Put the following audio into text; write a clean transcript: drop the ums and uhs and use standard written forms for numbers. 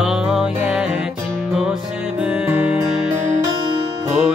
너의 뒷모습을.